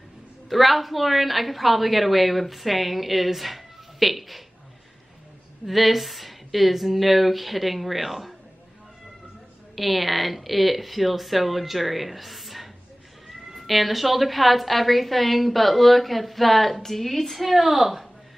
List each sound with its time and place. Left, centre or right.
0.5 s a woman's voice: centre
5.7 s a woman's voice: centre
9.8 s a woman's voice: centre